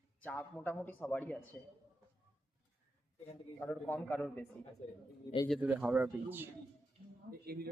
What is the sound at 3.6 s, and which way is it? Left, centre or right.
Speech, centre.